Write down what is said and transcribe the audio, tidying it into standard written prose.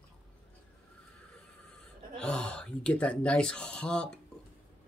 Oh, you get that nice hop.